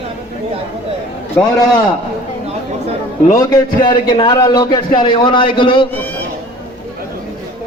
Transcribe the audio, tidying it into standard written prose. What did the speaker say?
గౌరవ లోకేష్ గారికి, నారా లోకేష్ గారి యువ నాయకులు.